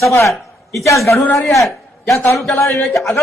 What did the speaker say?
सभा आहे, इतिहास घडवणारी आहे. या तालुक्याला एक आगळा.